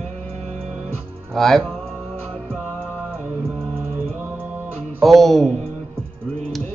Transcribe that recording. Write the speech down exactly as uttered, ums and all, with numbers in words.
Alright. Oh.